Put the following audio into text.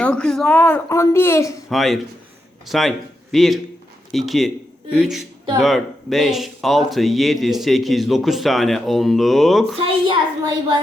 9, 10, 11. Hayır. Say. 1, 2, 3, 4, 5, 6, 7, 8, 9 tane onluk. Sayı yazmayı bana.